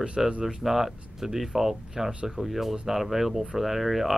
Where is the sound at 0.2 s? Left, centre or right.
Centre.